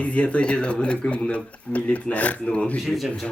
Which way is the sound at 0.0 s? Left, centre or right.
Left.